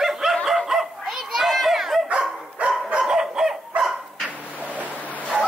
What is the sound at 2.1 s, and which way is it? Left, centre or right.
Dog, right.